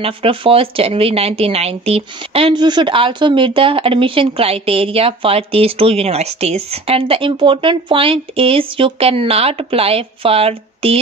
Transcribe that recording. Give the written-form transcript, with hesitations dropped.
After 1st January 1990, and you should also meet the admission criteria for these two universities. And the important point is you cannot apply for these